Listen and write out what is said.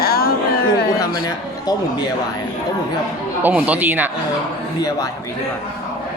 ลุงกูทำอันเนี้ยโต๊ะหมุน DIY อะโต๊ะหมุนที่แบบ โต๊ะหมุนโต๊ะจีนอะ เออ DIY ทำเองที่บ้าน